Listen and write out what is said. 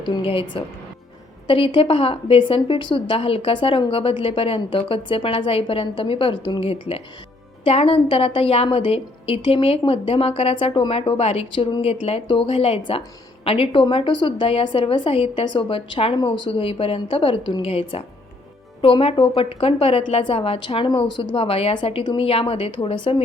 घ्यायचं. तर इथे पहा, बेसन पीठसुद्धा हलकासा रंग बदलेपर्यंत, कच्चेपणा जाईपर्यंत मी परतून घेतलं आहे. त्यानंतर आता यामध्ये इथे मी एक मध्यम आकाराचा टोमॅटो बारीक चिरून घेतला आहे, तो घालायचा आणि टोमॅटोसुद्धा या सर्व साहित्यासोबत छान मऊसूद होईपर्यंत परतून घ्यायचा. टोमॅटो पटकन परतला जावा, छान मऊसूद व्हावा यासाठी तुम्ही यामध्ये थोडंसं